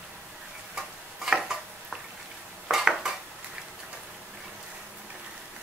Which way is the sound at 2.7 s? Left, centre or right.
Centre.